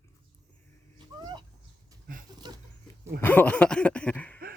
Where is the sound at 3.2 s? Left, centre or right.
Centre.